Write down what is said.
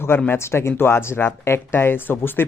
ম্যাচটা কিন্তু আজ রাত 1টায়। সো বুঝতেই